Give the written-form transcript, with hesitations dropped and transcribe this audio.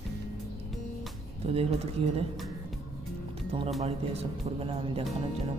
তো দেখলে তো কী হলে, তো তোমরা বাড়িতে এসব করবে না, আমি দেখানোর জন্য।